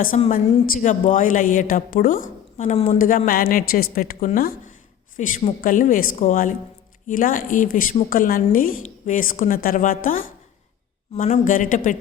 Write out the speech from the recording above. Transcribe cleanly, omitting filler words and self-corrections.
రసం మంచిగా బాయిల్ అయ్యేటప్పుడు మనం ముందుగా మ్యారినేట్ చేసి పెట్టుకున్న ఫిష్ ముక్కల్ని వేసుకోవాలి. ఇలా ఈ ఫిష్ ముక్కలన్నీ వేసుకున్న తర్వాత మనం గరిటె పెట్టి.